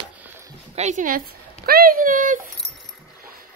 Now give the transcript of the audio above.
Craziness. Craziness!